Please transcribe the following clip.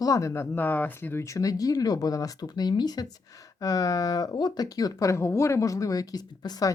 Плани на слідуючу неділю або на наступний місяць. От такі от переговори, можливо, якісь підписання.